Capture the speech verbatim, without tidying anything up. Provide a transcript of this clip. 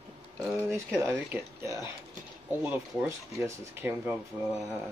Uh, nice kit, I like it, yeah. Old, of course, because it came from uh,